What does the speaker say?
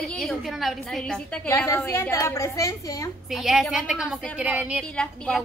Ya sintieron la brisita. Ya se siente la presencia ya. Sí, ya se siente como que quiere venir. Pilas, pilas.